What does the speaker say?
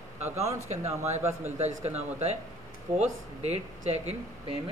Accounts के अंदर हमारे पास मिलता है जिसका नाम होता है post date cheque in payment।